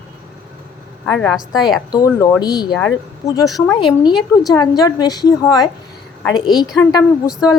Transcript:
আর রাস্তায় এত লরি, আর পুজোর সময় এমনি একটু যানজট বেশি হয়। আর এইখানটা আমি বুঝতে পারলাম।